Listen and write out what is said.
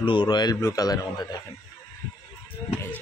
Blue, royal blue কালারের মধ্যে দেখেন।